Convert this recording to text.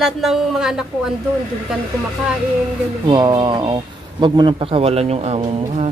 Lahat ng mga anak ko andun, doon kami kumakain, ganun. Wow. Wag mo nang pakawalan yung amo mo ha.